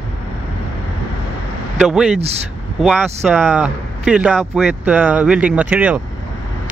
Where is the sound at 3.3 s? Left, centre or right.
Centre.